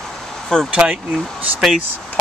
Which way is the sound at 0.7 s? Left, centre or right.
Right.